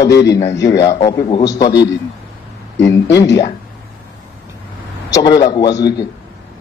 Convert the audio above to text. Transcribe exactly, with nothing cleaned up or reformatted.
Studied in Nigeria or people who studied in, in India. Somebody like Uwazuruike.